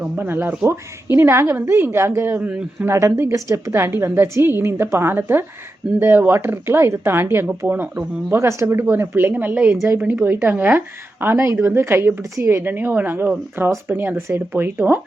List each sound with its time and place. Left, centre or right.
0.2 s a woman's voice: right
2.5 s speech: centre
2.8 s a woman's voice: right
8.4 s a woman's voice: right